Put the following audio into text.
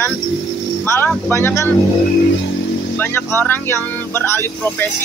Malah kebanyakan banyak orang yang beralih profesi.